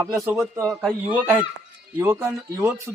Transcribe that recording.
आपल्यासोबत काही युवक आहेत. युवक.